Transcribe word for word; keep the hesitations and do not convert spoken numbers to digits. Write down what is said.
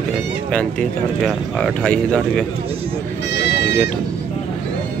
पैंती हज़ार रुपया, अठाई हज़ार रुपया। ये।